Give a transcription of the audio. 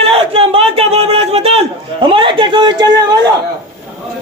इस्लामाबाद का बहुत बड़ा अस्पताल हमारे टैक्सों से चलने वाला।